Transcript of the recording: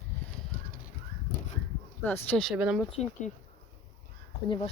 Teraz częściej będą odcinki, ponieważ